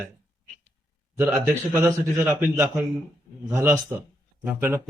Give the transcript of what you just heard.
जर अध्यक्षपदासाठी जर अपील दाखल झालं असतं तर आपल्याला.